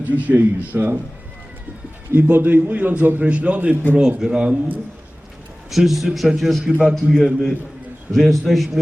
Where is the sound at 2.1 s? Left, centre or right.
Right.